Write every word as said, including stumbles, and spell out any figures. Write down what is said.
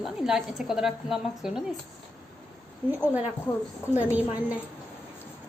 İlla etek olarak kullanmak zorunda değilsin. Ne olarak kul- kullanayım anne?